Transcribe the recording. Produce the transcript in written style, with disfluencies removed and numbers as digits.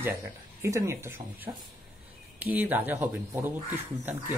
জায়গাটা, এটা নিয়ে একটা সমস্যা। কে রাজা হবেন, পরবর্তী সুলতান কে?